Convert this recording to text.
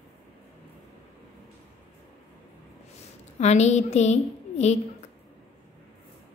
आणि इथे एक.